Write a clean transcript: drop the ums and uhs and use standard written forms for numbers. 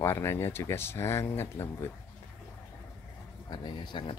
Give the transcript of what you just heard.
Warnanya juga sangat lembut. Warnanya sangat